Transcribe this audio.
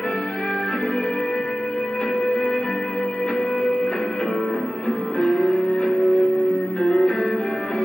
(no speech)